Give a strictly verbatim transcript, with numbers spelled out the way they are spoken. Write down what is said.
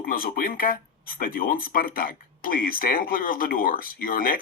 Зупинка стадіон Спартак. Please stand clear of the doors. Your next